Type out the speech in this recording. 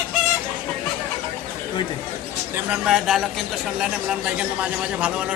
ওইটাই। ইমরান ভাইয়ের ডায়লগ কিন্তু শুনলেন। ইমরান ভাই কিন্তু মাঝে মাঝে ভালো ভালো।